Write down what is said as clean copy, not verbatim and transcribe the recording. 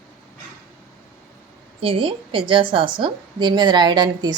ఇది pizza sauce దీని మీద రాయడానికి.